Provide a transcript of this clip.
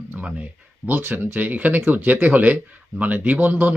মানে বলছেন যে এখানে কেউ যেতে হলে মানে নিবন্ধন।